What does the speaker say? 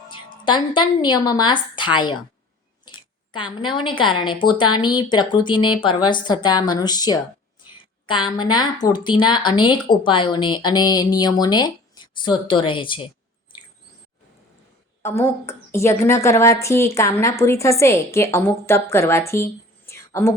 તન તન નિયમમાસ્થાય. કામનાઓને કારણે પોતાની પ્રકૃતિને પરવશ થતા મનુષ્ય કામના પૂર્તિના અનેક ઉપાયોને અને નિયમોને શોધતો રહે છે. અમુક યજ્ઞ કરવાથી કામના પૂરી થશે કે અમુક તપ કરવાથી, અમુક.